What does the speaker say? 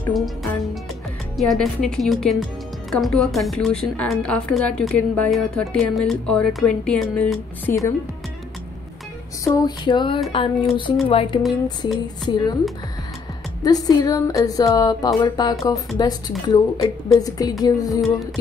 Two, and yeah, definitely you can come to a conclusion, and after that you can buy a 30 ml or a 20 ml serum. So here I'm using vitamin C serum. This serum is a power pack of best glow. It basically gives you